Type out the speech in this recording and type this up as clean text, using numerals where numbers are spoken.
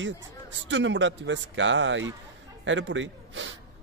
Se o teu namorado estivesse cá e... Era por aí.